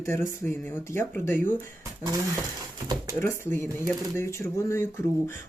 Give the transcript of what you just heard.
Рослини. От я продаю рослини, я продаю червону ікру.